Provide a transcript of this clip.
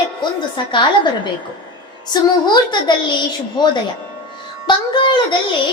ಒಂದು ಸಕಾಲ ಬರಬೇಕು. ಸುಮುಹೂರ್ತದಲ್ಲಿ ಶುಭೋದಯ. ಬಂಗಾಳದಲ್ಲಿ.